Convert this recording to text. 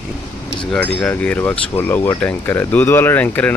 इस गाड़ी का गियर बॉक्स खोला हुआ टैंकर है, दूध वाला टैंकर है ना।